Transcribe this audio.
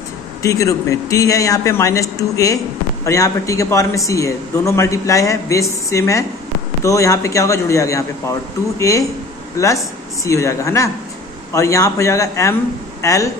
T के रूप में। टी है यहाँ पे -2a और यहाँ पे टी के पावर में सी है, दोनों मल्टीप्लाई है, बेस सेम है, तो यहाँ पे क्या होगा, जुड़ जाएगा, यहाँ पे power 2a plus सी हो जाएगा, है ना। और यहाँ पे हो जाएगा ml।